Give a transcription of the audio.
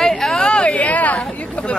Oh, yeah. You come.